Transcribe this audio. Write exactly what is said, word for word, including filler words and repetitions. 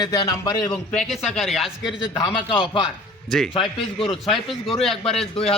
দেওয়া নাম্বারে এবং প্যাকেজ আকারে আজকের যে ধামাকা অফার, জি। ছয় পিস গরু, ছয় পিস গরু একবারে দুই।